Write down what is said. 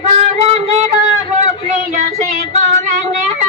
গৌরাঙ্গের রূপ লীল সে গৌরাঙ্গের।